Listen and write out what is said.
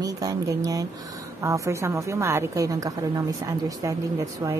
Ganyan. For some of you, maaari kayo nagkakaroon ng misunderstanding. That's why